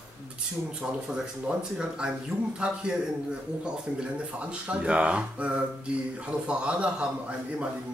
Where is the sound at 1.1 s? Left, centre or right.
Centre.